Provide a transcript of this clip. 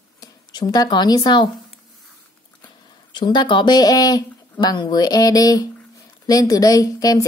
Chúng ta có như sau. Chúng ta có BE bằng với ED. Lên từ đây các em sẽ